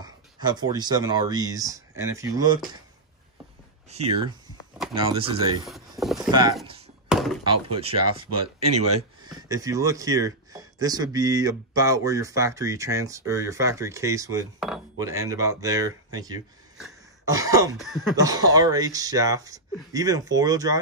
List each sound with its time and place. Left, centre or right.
0.0 s speech: centre
3.9 s speech: centre
5.7 s vehicle: centre
6.3 s speech: centre
7.1 s thunk: centre
7.8 s speech: centre
16.7 s cough: centre
17.7 s a sound: centre
18.1 s speech: centre